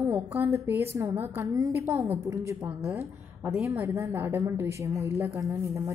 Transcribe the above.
உட்காந்து பேசினோன்னா கண்டிப்பாக அவங்க புரிஞ்சுப்பாங்க. அதே மாதிரி தான் இந்த அடமெண்ட் விஷயமும், இல்லை கண்ணன் இந்த மாதிரி.